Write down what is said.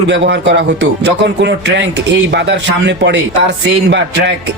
ব্যবহার করা হতো। যখন কোনো ট্যাঙ্ক এই বাধার সামনে পড়ে, তার চেইন বা ট্র্যাক